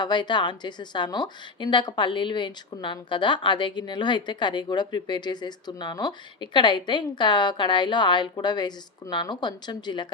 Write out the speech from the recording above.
అయితే ఆన్ చేసేసాను. ఇందాక పల్లీలు వేయించుకున్నాను కదా, అదే గిన్నెలో అయితే కర్రీ కూడా ప్రిపేర్ చేసేస్తున్నాను. ఇక్కడైతే ఇంకా కడాయిలో ఆయిల్ కూడా వేసేసుకున్నాను. కొంచెం జీలకర్ర.